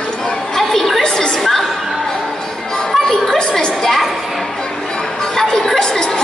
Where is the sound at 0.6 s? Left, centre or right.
Centre.